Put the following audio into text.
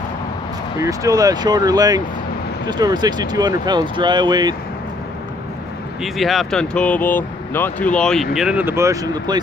But you're still that shorter length, just over 6,200 pounds dry weight. Easy half-ton towable, not too long. You can get into the bush, into the place.